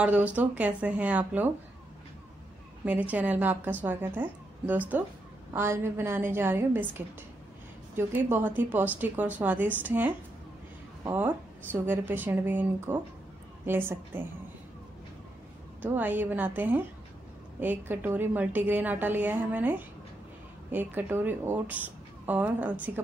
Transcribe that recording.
और दोस्तों, कैसे हैं आप लोग? मेरे चैनल में आपका स्वागत है। दोस्तों, आज मैं बनाने जा रही हूँ बिस्किट, जो कि बहुत ही पौष्टिक और स्वादिष्ट हैं और शुगर पेशेंट भी इनको ले सकते हैं। तो आइए बनाते हैं। एक कटोरी मल्टीग्रेन आटा लिया है मैंने, एक कटोरी ओट्स और अलसी का।